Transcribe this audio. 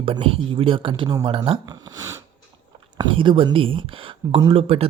ಬನ್ನಿ, ಈ video continue ಮಾಡೋಣ. ಇದು ಬಂದು ಗುಂಡ್ಲುಪೇಟೆ.